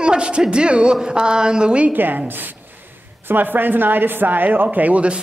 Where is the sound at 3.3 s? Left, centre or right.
Right.